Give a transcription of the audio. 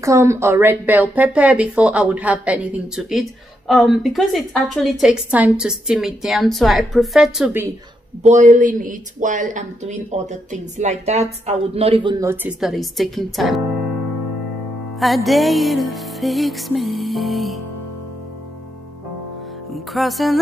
Or red bell pepper before I would have anything to eat. Because it actually takes time to steam it down, so I prefer to be boiling it while I'm doing other things. Like that, I would not even notice that it's taking time. I dare you to fix me. I'm crossing.